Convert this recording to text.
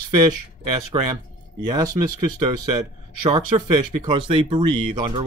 Fish? Asked Graham. Yes, Miss Cousteau said. Sharks are fish because they breathe underwater.